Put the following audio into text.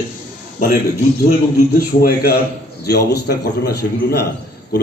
মানে যুদ্ধ এবং যুদ্ধের সময়কার যে অবস্থা, ঘটনা, সেগুলো না। কোনো।